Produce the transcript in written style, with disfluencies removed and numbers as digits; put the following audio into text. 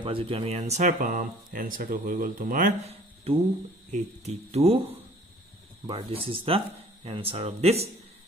পৰা যিটো আমি এনচাৰ পাম, এনচাৰটো হৈ গ'ল তোমাৰ 282 bar. This is the answer of this.